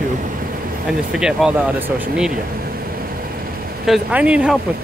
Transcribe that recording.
And just forget all the other social media. Because I need help with